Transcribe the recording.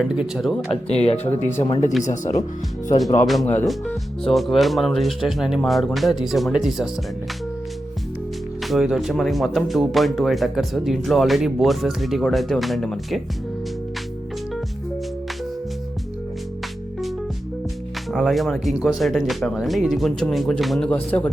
రెంట్కి ఇచ్చారు. అది యాక్చువల్గా తీసేయమంటే తీసేస్తారు. సో అది ప్రాబ్లం కాదు. సో ఒకవేళ మనం రిజిస్ట్రేషన్ అన్ని మాట్లాడుకుంటే అది తీసేయమంటే తీసేస్తారండి. సో ఇది వచ్చి మనకి మొత్తం 2.28 acres. దీంట్లో already bore facility కూడా అయితే ఉందండి మనకి. అలాగే మనకి ఇంకో సైట్ అని చెప్పాము కదండి, ఇది ఇంకొంచెం ముందుకు వస్తే ఒక